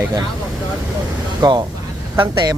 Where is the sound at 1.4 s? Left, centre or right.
Right.